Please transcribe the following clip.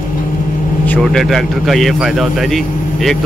छोटे ट्रैक्टर का ये फ़ायदा होता है जी, एक तो।